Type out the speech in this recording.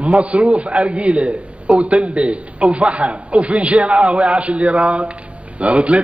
مصروف أرجيلة وتنبك وفحم وفنجان قهوة 10 ليرات. صاروا.